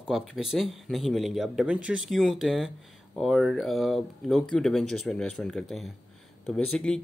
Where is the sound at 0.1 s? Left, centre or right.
Centre.